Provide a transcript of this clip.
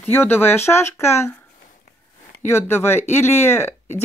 Йодовая шашка, йодовая или